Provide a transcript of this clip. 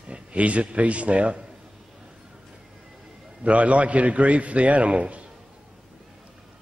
He's at peace now. But I'd like you to grieve for the animals.